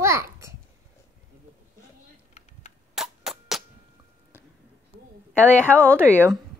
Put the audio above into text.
What? Elliot, how old are you?